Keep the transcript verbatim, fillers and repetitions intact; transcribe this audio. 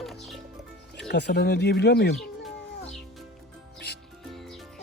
Şu kasadan ödeyebiliyor muyum? Şşt.